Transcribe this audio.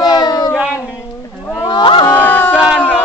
Gani? Sana.